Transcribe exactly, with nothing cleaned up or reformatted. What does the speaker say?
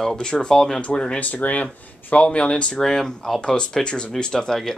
So be sure to follow me on Twitter and Instagram. If you follow me on Instagram, I'll post pictures of new stuff that I get.